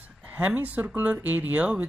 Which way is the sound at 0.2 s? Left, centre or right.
Right.